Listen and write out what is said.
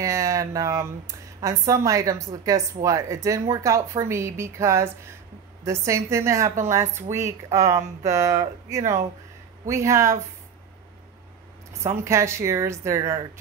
And on some items, guess what? It didn't work out for me because the same thing that happened last week. We have some cashiers that are